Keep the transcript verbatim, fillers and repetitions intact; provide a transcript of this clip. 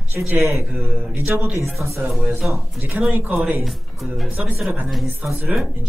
실제 그 reserved instance라고 해서 이제 canonical의 인- 그 서비스를 받는 instance를 이제.